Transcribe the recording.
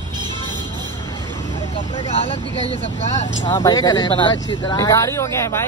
अरे कपड़े का हालत दिखाइए सबका। हाँ भाई, गरीब बना भिखारी हो गए हैं भाई।